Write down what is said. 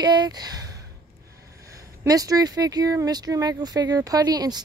Egg, mystery figure, mystery microfigure, putty, and